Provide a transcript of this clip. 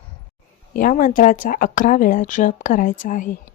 या मंत्राचा 11 वेळा जप करायचा आहे.